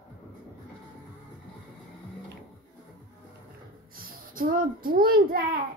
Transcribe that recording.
Stop doing that!